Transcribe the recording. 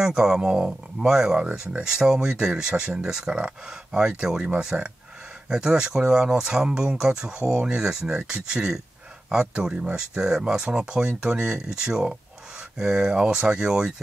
なんかはもう前はですね、下を向いている写真ですから開いておりません。ただしこれは三分割法にですね、きっちり合っておりまして、そのポイントに一応、青さぎを置いて。